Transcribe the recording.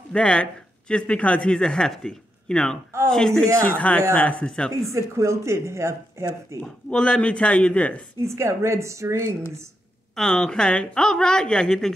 That just because he's a hefty. You know, she thinks she's high class and stuff. He's a quilted hefty. Well, let me tell you this. He's got red strings. Okay. All right. Yeah, he thinks.